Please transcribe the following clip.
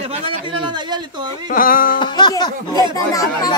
Van a tirar la Nayeli todavía.